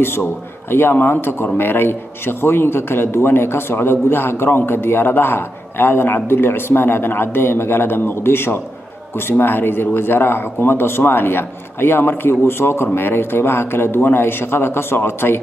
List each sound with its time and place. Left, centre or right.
0.0 s speech: left